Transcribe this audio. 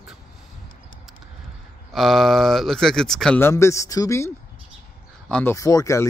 Looks like it's Columbus tubing on the fork at least.